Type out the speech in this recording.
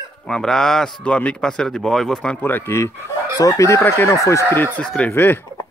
Um abraço do amigo e parceiro de boy. Vou ficando por aqui. Só pedir para quem não for inscrito se inscrever.